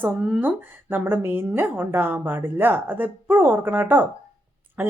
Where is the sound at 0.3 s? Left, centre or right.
Right.